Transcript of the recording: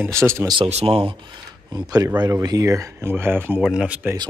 And the system is so small, we can put it right over here and we'll have more than enough space.